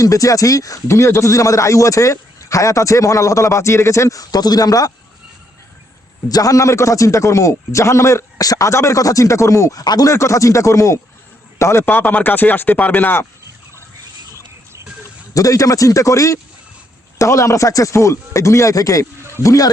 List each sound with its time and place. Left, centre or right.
0.0 s a man's voice: left
0.9 s speech: left
6.2 s speech: left
8.4 s speech: left
10.2 s a man's voice: left
11.9 s speech: left
15.3 s a man's voice: left